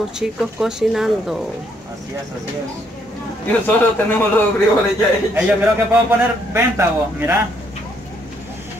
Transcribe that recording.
Los chicos cocinando. Así es, así es. Y nosotros tenemos los frijoles ya hechos. Yo creo que puedo poner venta vos, mira.